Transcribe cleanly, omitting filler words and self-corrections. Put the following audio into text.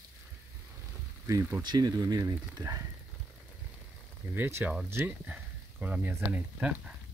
Primi porcini 2023. Invece oggi con la mia zanetta.